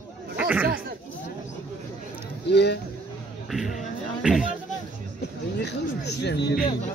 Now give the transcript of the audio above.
Iye.